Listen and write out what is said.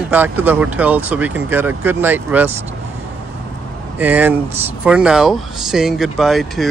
Back to the hotel so we can get a good night rest. And for now, saying goodbye to